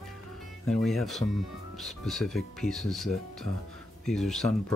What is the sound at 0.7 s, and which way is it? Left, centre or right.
Speech, centre.